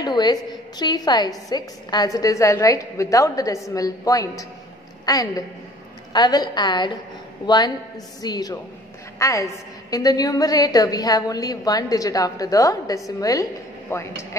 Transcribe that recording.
Do is 356 as it is, I'll write without the decimal point, and I will add 1 0, as in the numerator we have only one digit after the decimal point.